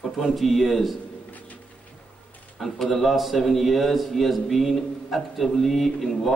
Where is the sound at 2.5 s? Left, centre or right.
Centre.